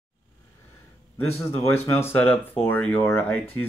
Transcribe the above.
This is the voicemail setup for your IT